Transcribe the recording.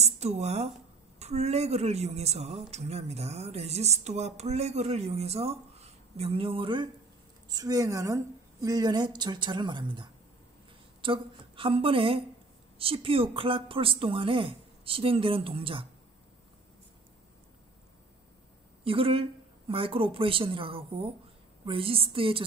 레지스터와 flag를 이용해서, 중요합니다. 레지스터와 flag를 이용해서 명령어를 수행하는 일련의 절차를 말합니다. 즉, 한 번에 CPU clock pulse 동안에 실행되는 동작, 이거를 micro operation이라고 하고 레지스터에.